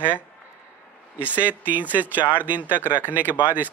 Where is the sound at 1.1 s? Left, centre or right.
Right.